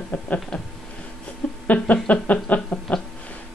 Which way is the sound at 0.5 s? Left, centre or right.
Centre.